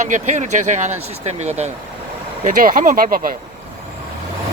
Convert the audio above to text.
게 폐유를 재생하는 시스템이거든. 그래서 한번 밟아봐요.